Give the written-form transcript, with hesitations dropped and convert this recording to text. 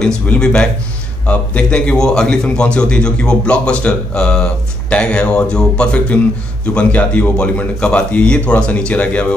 Will be back. अब देखते हैं कि वो अगली फिल्म कौन सी होती है जो कि वो ब्लॉकबस्टर टैग है और जो परफेक्ट फिल्म जो बन के आती है वो बॉलीवुड में कब आती है। ये थोड़ा सा नीचे रह गया।